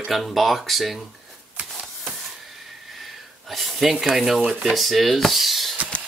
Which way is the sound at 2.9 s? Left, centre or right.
Centre.